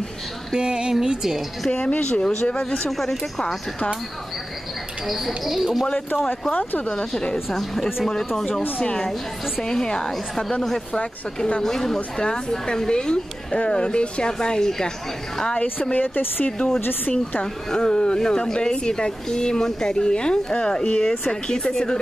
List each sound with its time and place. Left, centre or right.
0.5 s speech: right
1.0 s a woman's voice: centre
1.9 s speech: left
3.0 s a woman's voice: centre
5.0 s speech: centre
7.0 s speech: left
7.5 s a woman's voice: centre
8.8 s a woman's voice: left
11.3 s speech: left
11.6 s a woman's voice: centre
15.5 s speech: left
16.4 s speech: left
21.0 s a woman's voice: centre